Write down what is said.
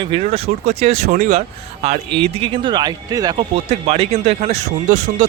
আমি ভিডিওটা শ্যুট করছি আজ শনিবার, আর এইদিকে কিন্তু রাইটে দেখো প্রত্যেক বাড়ি কিন্তু এখানে সুন্দর সুন্দর।